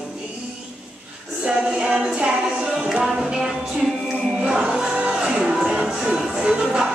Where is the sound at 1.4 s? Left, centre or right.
Centre.